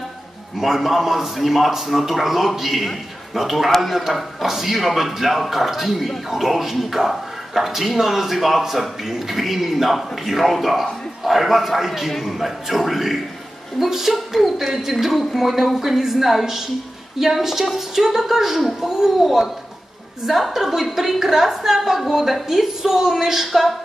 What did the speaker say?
Мой мама заниматься натурологией. Натурально так позировать для картины художника. Картина называется «Пингвины на природа». Айвазайкин натюрлих. Вы все путаете, друг мой наука не знающий. Я вам сейчас все докажу. Вот. Завтра будет прекрасная погода и солнышко.